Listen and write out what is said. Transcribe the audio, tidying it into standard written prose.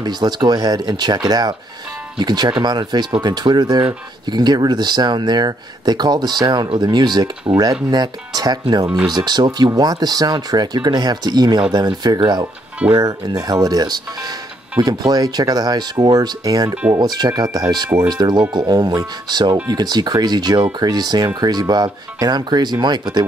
Let's go ahead and check it out. You can check them out on Facebook and Twitter there. You can get rid of the sound there. They call the sound or the music Redneck Techno Music. So if you want the soundtrack, you're going to have to email them and figure out where in the hell it is. We can play, check out the high scores, and or let's check out the high scores. They're local only. So you can see Crazy Joe, Crazy Sam, Crazy Bob, and I'm Crazy Mike, but they